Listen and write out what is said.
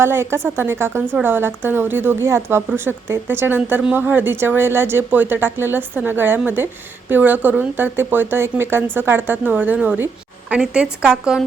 मला एकाच हाताने काकण सोडावं लागतं, नवरी दोघी हात वापरू शकते. त्याच्यानंतर मग हळदीच्या वेळेला जे पोयतं टाकलेलं असतं ना गळ्यामध्ये पिवळं करून, तर ते पोयतं एकमेकांचं काढतात नवरदेव नवरी आणि तेच काकण.